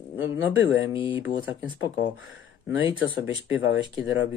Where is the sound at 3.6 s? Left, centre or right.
Left.